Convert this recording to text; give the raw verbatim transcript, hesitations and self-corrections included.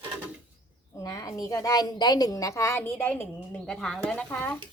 นะ อันนี้ก็ได้ได้หนึ่งนะคะ อันนี้ได้หนึ่งหนึ่งกระถางแล้วนะคะ